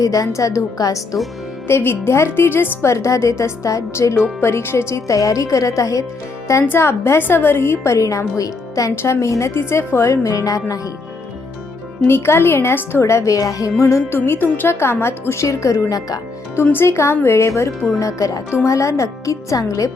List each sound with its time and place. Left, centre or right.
0.0 s a woman's voice: left
1.6 s a woman's voice: left
2.8 s a woman's voice: left
4.4 s a woman's voice: left
6.7 s a woman's voice: left
7.9 s a woman's voice: left
9.5 s a woman's voice: left
10.2 s a woman's voice: left
12.0 s a woman's voice: left
14.1 s a woman's voice: left
15.4 s a woman's voice: left
16.7 s a woman's voice: left
18.0 s a woman's voice: left